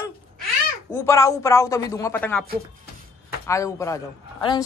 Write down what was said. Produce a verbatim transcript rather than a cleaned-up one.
ऊपर आओ, ऊपर आओ, तभी दूंगा पतंग आपको। आ जाओ ऊपर आ जाओ। अरे।